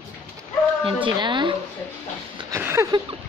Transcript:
Yan sila.